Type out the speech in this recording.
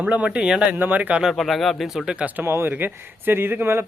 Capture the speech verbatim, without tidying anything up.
நம்மள மட்டும் ஏன்டா இந்த மாதிரி கார்னர் பண்றாங்க அப்படின்னு சொல்லிட்டு கஷ்டமாவும் இருக்கு. சரி, இதுக்கு மேல.